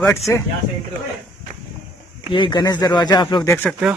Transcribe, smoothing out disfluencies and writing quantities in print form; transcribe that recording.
से ये गणेश दरवाजा आप लोग देख सकते हो।